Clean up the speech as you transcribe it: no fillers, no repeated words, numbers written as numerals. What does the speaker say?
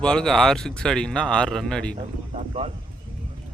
பாலுக்கு 6 six அடிக்கணும்னா 6 run அடிக்கணும். Dot ball.